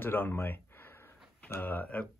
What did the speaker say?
On my